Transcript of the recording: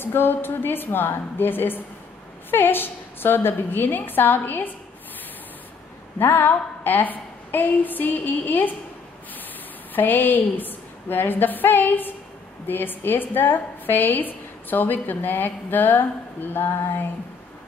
Go to this one. This is fish. So the beginning sound is F. Now F-A-C-E is face. Where is the face? This is the face. So we connect the line.